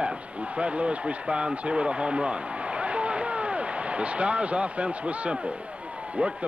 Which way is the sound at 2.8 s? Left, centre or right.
Right.